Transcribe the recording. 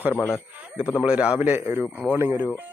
മനോഹരമാണ്. ഇതിപ്പോൾ നമ്മൾ രാവിലെ ഒരു മോർണിംഗ് ഒരു